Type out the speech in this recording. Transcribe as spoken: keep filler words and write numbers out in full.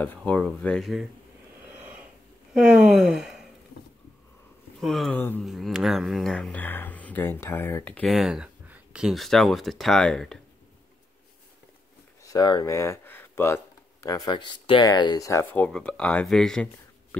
Have horrible vision. Um, I'm getting tired again. Can you start with the tired? Sorry, man, but in fact, dad is have horrible eye vision.